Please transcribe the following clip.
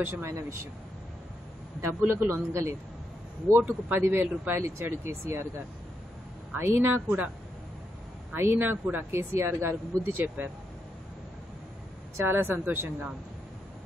సంతోషమైన విషయం. డబ్బులకు లొంగలేదు. ఓటుకు 10,000 రూపాయలు ఇచ్చాడు కేసీఆర్ గారు. అయినా కూడా కేసీఆర్ గారికి బుద్ధి చెప్పారు. చాలా సంతోషంగా ఉంది.